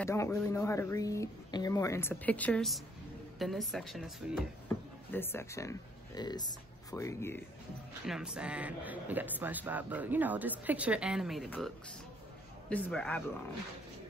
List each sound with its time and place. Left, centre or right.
0.0 s speech: centre
5.1 s speech: centre
8.1 s speech: centre